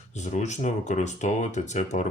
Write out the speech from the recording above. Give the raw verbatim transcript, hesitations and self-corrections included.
Зручно використовувати цей.